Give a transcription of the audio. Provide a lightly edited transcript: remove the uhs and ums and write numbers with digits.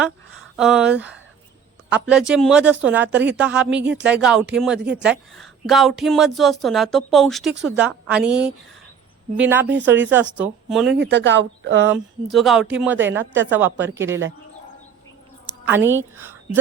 आपलं जे मध असतो ना, तर इथं हा मी घेतलाय गावठी मध घेतलाय. गावठी मध जो असतो ना तो पौष्टिकसुद्धा आणि बिना भेसळीचा असतो, म्हणून इथं जो गावठी मध आहे ना त्याचा वापर केलेला आहे. आणि.